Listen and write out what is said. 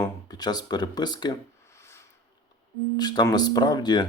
Під час переписки, чи там насправді.